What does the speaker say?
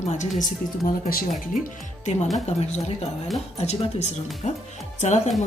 माझी रेसिपी तुम्हाला कशी वाटली ते मला कमेंट्सद्वारे कळवायला अजिबात विसरू नका. चला तर मग.